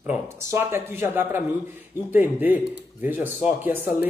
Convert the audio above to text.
Pronto, só até aqui já dá para mim entender, veja só, que essa lei